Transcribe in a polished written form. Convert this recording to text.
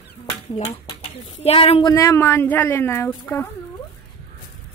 ला यार हमको नया मांझा लेना है उसका।